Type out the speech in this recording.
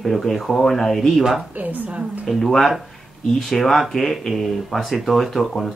Pero que dejó en la deriva el lugar y lleva a que pase todo esto. Cuando